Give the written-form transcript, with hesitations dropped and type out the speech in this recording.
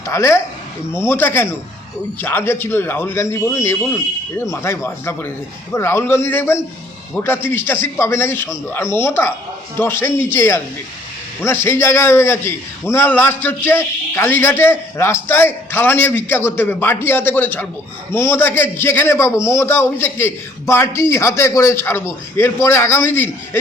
তাহলে এই মমতা কেন, ওই যা যা ছিল রাহুল গান্ধী বলুন এ বলুন, এদের মাথায় বাজনা পড়েছে। এবার রাহুল গান্ধী দেখবেন গোটা 30টা সিট পাবে নাকি সন্দেহ, আর মমতা 10-এর নিচেই আসবে। ওনার সেই জায়গায় হয়ে গেছে। ওনার লাস্ট হচ্ছে কালীঘাটে রাস্তায় থালা নিয়ে ভিক্ষা করতে হবে, বাটি হাতে করে ছাড়বো মমতাকে, যেখানে পাবো মমতা অভিষেককে বাটি হাতে করে ছাড়বো। এরপরে আগামী দিন।